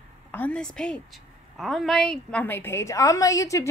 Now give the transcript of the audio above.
On this page, on my page, on my YouTube